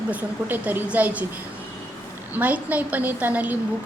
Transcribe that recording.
बसून कुठेतरी जायचे. माहीत नाही, पण येताना लिंबू.